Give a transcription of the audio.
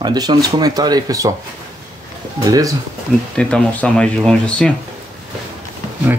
Vai deixando nos comentários aí, pessoal. Beleza? Vou tentar mostrar mais de longe assim, ó.